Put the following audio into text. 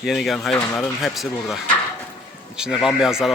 Yeni gelen hayvanların hepsi burada. İçinde Van beyazları.